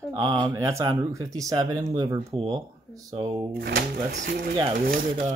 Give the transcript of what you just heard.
That's on Route 57 in Liverpool. So let's see what we got. We ordered.